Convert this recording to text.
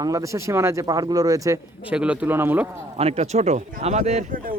বাংলাদেশের সীমানায় যে পাহাড়গুলো রয়েছে সেগুলো তুলনামূলক অনেকটা ছোট। আমাদের।